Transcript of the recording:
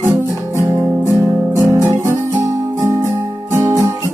(no speech)